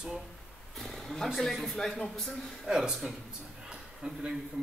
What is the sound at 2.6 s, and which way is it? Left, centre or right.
Speech, centre.